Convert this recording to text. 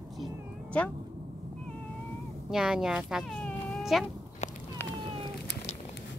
きちゃん。にゃーにゃーさきちゃん。